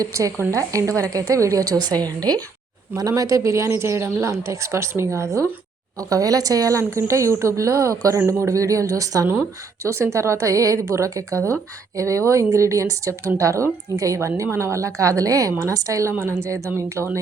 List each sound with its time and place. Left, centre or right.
0.0 s a woman's voice: right
2.9 s speech: right